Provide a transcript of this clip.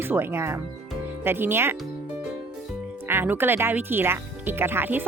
สวยงาม แต่ทีเนี้ย นุชก็เลยได้วิธีละอีกกระทะที่